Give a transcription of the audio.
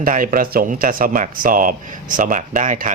ใดประสงค์จะสมัครสอบ สมัครได้ทาง